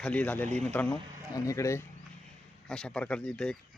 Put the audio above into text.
खाली झालेली मित्रांनो. आणि इकडे अशा प्रकारची इथे एक.